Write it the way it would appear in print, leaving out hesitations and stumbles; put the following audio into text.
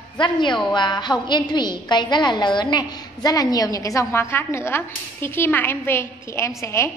Rất nhiều hồng yên thủy, cây rất là lớn này, rất là nhiều những cái dòng hoa khác nữa. Thì khi mà em về thì em sẽ